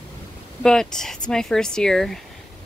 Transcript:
But it's my first year.